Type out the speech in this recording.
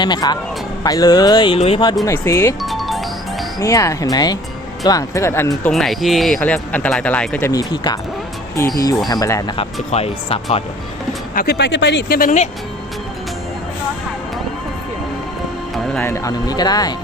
ไหมคะ ไปเลยลุยให้พ่อดูหน่อยสิ เนี่ยเห็นไหมระหว่างถ้าเกิดอันตรงไหนที่เขาเรียกอันตรายอันตรายก็จะมีพี่กาดพี่ที่อยู่แฮมเบอร์แลนด์นะครับจะคอย support อยู่ เอาขึ้นไปขึ้นไปดิขึ้นไปตรงนี้ เอาไม่เป็นไรเดี๋ยวเอาตรงนี้ก็ได้